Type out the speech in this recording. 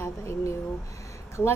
Have a new collection.